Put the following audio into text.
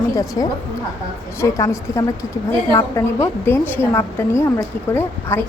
আছে, সেই কামিজ থেকে আমরা কীভাবে মাপটা নিব, দেন সেই মাপটা নিয়ে আমরা কি করে আরেক।